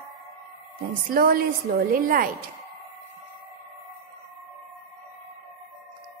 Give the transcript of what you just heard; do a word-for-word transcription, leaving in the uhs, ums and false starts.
Then slowly slowly light.